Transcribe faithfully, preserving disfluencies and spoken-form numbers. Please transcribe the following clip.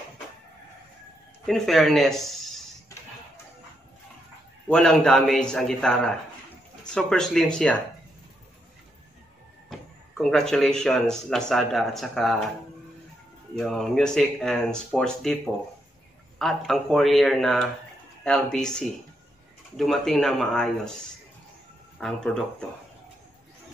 In fairness, walang damage ang gitara. Super slim siya. Congratulations Lazada at saka yung Music and Sports Depot at ang courier na L B C. Dumating na maayos ang produkto.